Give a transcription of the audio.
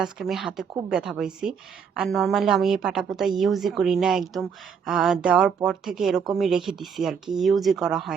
আজকে আমি হাতে খুব ব্যথা পাইছি। আর নর্মালি আমি এই পাটাপোতা ইউজই করি না, একদম দেওয়ার পর থেকে এরকমই রেখে দিছি আর কি, ইউজই করা হয়।